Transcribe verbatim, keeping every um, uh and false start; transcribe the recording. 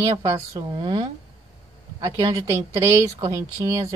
Faço um. Aqui onde tem três correntinhas,